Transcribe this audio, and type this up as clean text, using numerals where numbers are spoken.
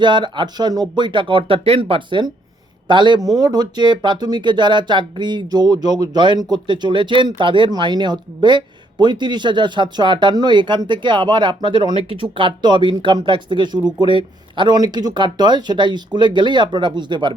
890 টাকা, অর্থাৎ 10%। তাহলে মোট হচ্ছে প্রাথমিকে যারা চাকরি জয়েন করতে চলেছেন তাদের মাইনে হবে 35,758। এখান থেকে আবার আপনাদের অনেক কিছু কাটতে হবে, ইনকাম ট্যাক্স থেকে শুরু করে আরও অনেক কিছু কাটতে হয়, সেটা স্কুলে গেলেই আপনারা বুঝতে পারবেন।